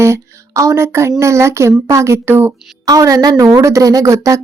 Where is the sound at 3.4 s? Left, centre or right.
Right.